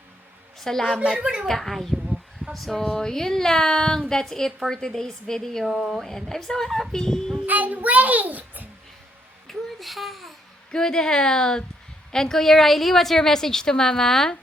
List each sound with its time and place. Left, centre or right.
0.6 s a woman's voice: centre
1.0 s speech: centre
1.5 s a woman's voice: centre
2.8 s a woman's voice: centre
5.6 s a woman's voice: centre
7.4 s a child's voice: right
9.5 s speech: centre
10.7 s a woman's voice: centre